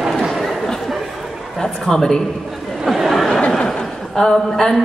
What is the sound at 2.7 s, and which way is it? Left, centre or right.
Chatter, centre.